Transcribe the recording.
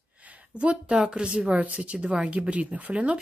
Вот так развиваются эти два гибридных фаленопсиса.